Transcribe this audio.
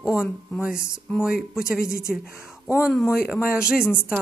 Он мой путеводитель, Он моя жизнь стал.